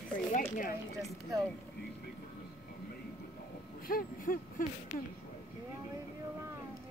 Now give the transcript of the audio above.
Right now. He just killed. He won't leave you alone.